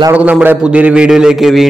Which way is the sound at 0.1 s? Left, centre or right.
Centre.